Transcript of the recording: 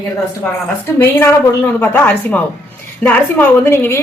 First பார்க்கலாம். First மெயினான பொருள்னு வந்து பார்த்தா அரிசி மாவு. இந்த அரிசி மாவு வந்து நீங்க